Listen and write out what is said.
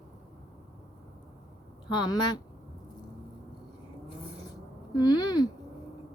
หอมมาก